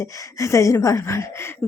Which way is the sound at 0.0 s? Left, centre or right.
Left.